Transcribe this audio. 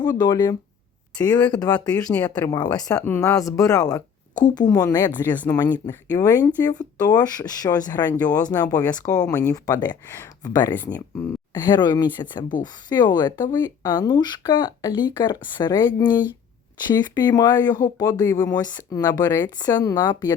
Долі. Цілих 2 тижні я трималася, назбирала купу монет з різноманітних івентів, тож щось грандіозне обов'язково мені впаде в березні. Герой місяця був фіолетовий, Анушка, лікар середній. Чи впіймаю його, подивимось, набереться на